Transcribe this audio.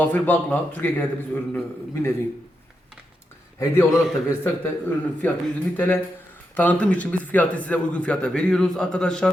Kuaför Bakla, Türkiye genelinde biz ürünü bir nevi hediye olarak da versek de ürünün fiyatı 120 TL. Tanıtım için biz fiyatı size uygun fiyata veriyoruz arkadaşlar.